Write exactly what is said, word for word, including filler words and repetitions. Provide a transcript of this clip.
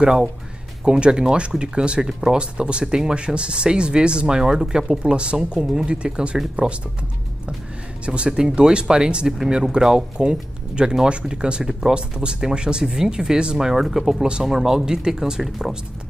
Grau com diagnóstico de câncer de próstata, você tem uma chance seis vezes maior do que a população comum de ter câncer de próstata. Tá? Se você tem dois parentes de primeiro grau com diagnóstico de câncer de próstata, você tem uma chance vinte vezes maior do que a população normal de ter câncer de próstata.